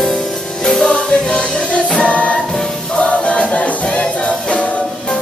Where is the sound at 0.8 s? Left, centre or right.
Left.